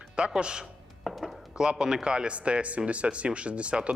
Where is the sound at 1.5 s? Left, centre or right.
Centre.